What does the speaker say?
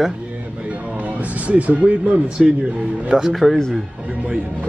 Yeah, mate. Oh, it's a weird moment seeing you in here. You know? That's crazy. I've been waiting.